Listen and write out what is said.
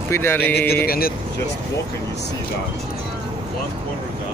Tapi dari Candid gitu, candid. Just walk and you see that one corner.